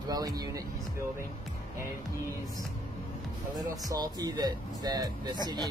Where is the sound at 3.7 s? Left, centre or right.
Centre.